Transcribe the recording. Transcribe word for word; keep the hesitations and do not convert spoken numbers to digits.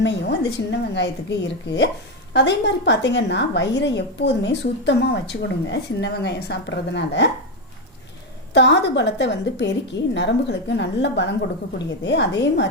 இந்த சின்ன வெங்காயத்துக்கு இருக்குது. அதே மாதிரி பார்த்திங்கன்னா வயிறை எப்போதுமே சுத்தமாக வச்சுக்கணுங்க சின்ன வெங்காயம் சாப்பிட்றதுனால. தாது பலத்தை வந்து பெருக்கி நரம்புகளுக்கு நல்ல பலம் கொடுக்கக்கூடியது. அதே மாதிரி.